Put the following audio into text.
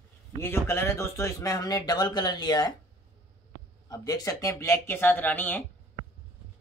ये जो कलर है दोस्तों, इसमें हमने डबल कलर लिया है। आप देख सकते हैं ब्लैक के साथ रानी है।